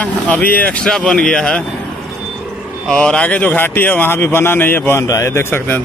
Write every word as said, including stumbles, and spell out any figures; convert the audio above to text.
अभी ये एक्स्ट्रा बन गया है और आगे जो घाटी है वहाँ भी बना नहीं है, बन रहा है। ये देख सकते हैं।